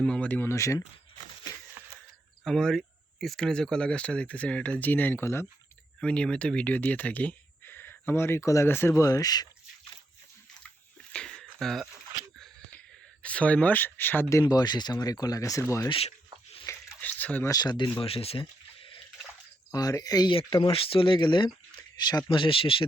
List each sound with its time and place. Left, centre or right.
0.0 s speech: centre
0.4 s speech: left
1.8 s a sound: right
2.4 s speech: centre; by 5.5 s left
6.0 s speech: centre; by 9.0 s left
9.0 s speech: left
11.1 s a sound: centre
13.2 s speech: centre
14.4 s speech: left
16.7 s a sound: left
17.0 s a sound: left
17.4 s speech: left
19.7 s speech: left
22.3 s speech: left